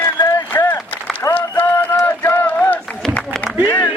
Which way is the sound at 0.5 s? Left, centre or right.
Left.